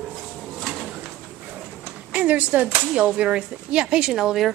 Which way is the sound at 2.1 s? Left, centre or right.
Right.